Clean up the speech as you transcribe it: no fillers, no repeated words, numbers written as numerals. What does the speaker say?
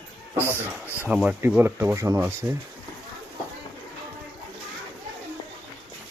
Summer tubewell একটা বসানো আছে।